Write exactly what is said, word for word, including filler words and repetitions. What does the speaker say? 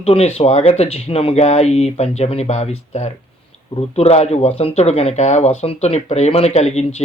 వసంతుని స్వాగత చిహ్నముగా ఈ పంచమిని భావిస్తారు. ఋతురాజు వసంతుడు గనక వసంతుని ప్రేమను కలిగించే.